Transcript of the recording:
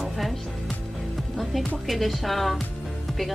O resto. Não tem por que deixar pegando.